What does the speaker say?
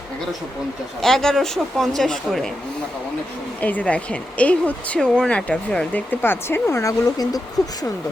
1150। 1150 করে। ওড়নাটা অনেক সুন্দর। এই যে দেখেন, এই হচ্ছে ওড়নাটা ভিউয়ার, দেখতে পাচ্ছেন ওড়নাগুলো কিন্তু খুব সুন্দর।